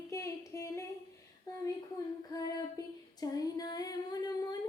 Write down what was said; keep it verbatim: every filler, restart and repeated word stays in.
কে ঠেলে। আমি খুন খারাপি চাই না এমন মন।